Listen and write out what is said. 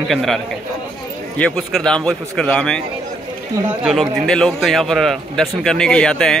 के अंदर आ रखा है। ये पुष्कर धाम वही पुष्कर धाम है। जो लोग जिंदे लोग तो यहाँ पर दर्शन करने के लिए आते हैं।